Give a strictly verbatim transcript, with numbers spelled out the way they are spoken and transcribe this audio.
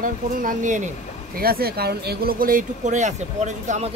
Order করুন আর নিয়ে নিন, ঠিক আছে? কারণ এগুলো গুলো এইটুক করে আছে, পরে যদি আমাকে।